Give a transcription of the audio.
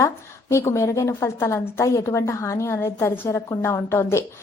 మీకు మెరుగైన ఫలితాలు అందుతాయి. ఎటువంటి హాని అనేది దరిచేరకుండా ఉంటుంది.